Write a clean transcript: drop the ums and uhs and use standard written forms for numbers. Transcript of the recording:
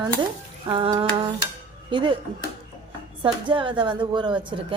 வந்து இது சப்ஜா விதை வந்து ஊற வச்சுருக்கேன்.